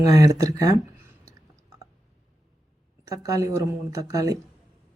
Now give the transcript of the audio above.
எடுத்திருக்கேன். தக்காளி ஒரு 3 தக்காளி.